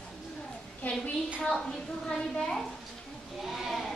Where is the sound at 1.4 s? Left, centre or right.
Centre.